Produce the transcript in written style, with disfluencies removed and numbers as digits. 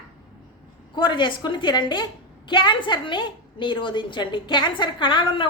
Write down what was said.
కూర చేసుకుని తినండి. క్యాన్సర్ని నిరోధించండి. క్యాన్సర్ కణాలున్న.